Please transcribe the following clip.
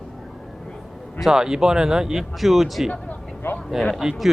자, 이번에는 EQG. 네,